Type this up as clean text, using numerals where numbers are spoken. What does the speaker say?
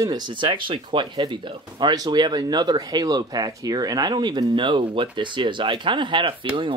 In this, it's actually quite heavy though. Alright, so we have another Halo pack here, and I don't even know what this is. I kind of had a feeling.